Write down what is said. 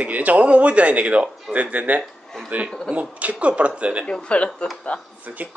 じゃあ俺も覚えてないんだけど、全然ね、本当に。もう結構酔っ払ってたよね。酔っ払っとった。結構。